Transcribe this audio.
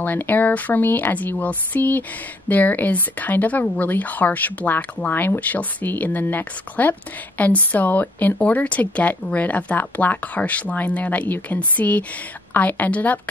And error for me. As you will see, there is kind of a really harsh black line, which you'll see in the next clip. And so in order to get rid of that black harsh line there that you can see, I ended up